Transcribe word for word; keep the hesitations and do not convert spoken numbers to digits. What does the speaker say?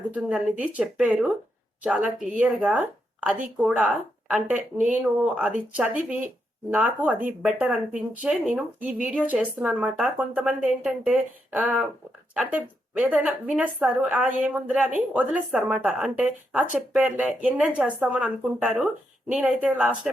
తగ్గుతుంది అనేది చెప్పారు చాలా క్లియర్గా. అది కూడా అంటే నేను అది చదివి నాకు అది బెటర్ అనిపించే నేను ఈ వీడియో చేస్తున్నాను అనమాట. కొంతమంది ఏంటంటే అంటే ఏదైనా వినేస్తారు, ఆ ఏముందిరే అని వదిలేస్తారు అనమాట. అంటే ఆ చెప్పేర్లే ఎన్నేం చేస్తామని అనుకుంటారు. నేనైతే లాస్ట్ టైం.